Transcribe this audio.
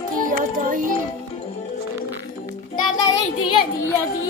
Da da.